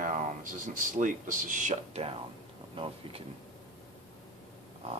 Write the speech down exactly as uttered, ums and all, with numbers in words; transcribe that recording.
This isn't sleep, this is shut down. I don't know if you can uh,